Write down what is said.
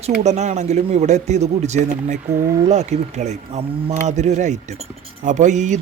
ചൂടനാണെങ്കിലും ഇവിടെ എത്തി ഇത് കുടിച്ച് കഴിഞ്ഞിട്ടുണ്ടെങ്കിൽ കൂളാക്കി വിട്ടുകളയും. അമ്മാതിരി ഒരു ഐറ്റം. അപ്പോൾ ഈ